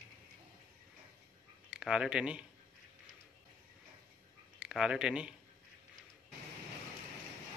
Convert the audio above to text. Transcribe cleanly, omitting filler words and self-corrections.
Call it any. Call it any.